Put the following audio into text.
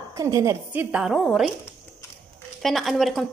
كندهنها بالزيت ضروري. فأنا انوريكم.